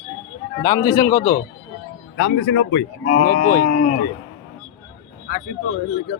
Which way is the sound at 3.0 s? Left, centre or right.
Left.